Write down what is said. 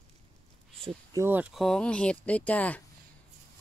สุดยอดของเห็ดเลยจ้า